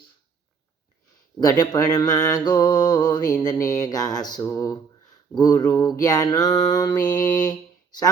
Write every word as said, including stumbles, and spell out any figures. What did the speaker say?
ગઢપણમાં ગોવિંદને ગાસુ, ગુરુ જ્ઞાન મેં.